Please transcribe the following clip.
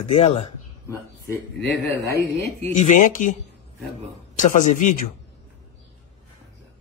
Dela. Você leva lá e vem aqui. E vem aqui. Tá bom. Precisa fazer vídeo?